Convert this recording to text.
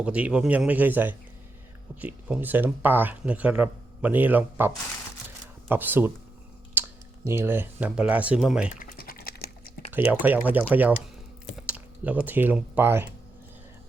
ปกติผมยังไม่เคยใส่ ปกติผมใส่น้ำปลานะครับ วันนี้ลองปรับสูตร นี่เลยน้ำปลาร้าซื้อมาใหม่ เขย่าเขย่าเขย่าเขย่า แล้วก็เทลงไป